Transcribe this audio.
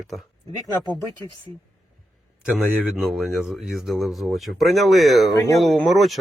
Вікна побиті всі. Це на є відновлення їздили в Золочів. Прийняли голову Мороча.